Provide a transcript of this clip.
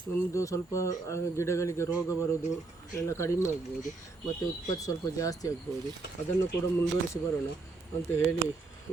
ನಮ್ಮದು ಸ್ವಲ್ಪ ಗಿಡಗಳಿಗೆ ರೋಗ ಬರೋದು ಎಲ್ಲ ಕಡಿಮೆ ಆಗ್ಬೋದು ಮತ್ತು ಉತ್ಪತ್ತಿ ಸ್ವಲ್ಪ ಜಾಸ್ತಿ ಆಗ್ಬೋದು. ಅದನ್ನು ಕೂಡ ಮುಂದುವರಿಸಿ ಬರೋಣ ಅಂತ ಹೇಳಿ.